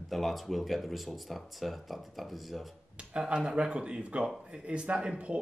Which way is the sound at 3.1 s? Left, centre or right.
Centre.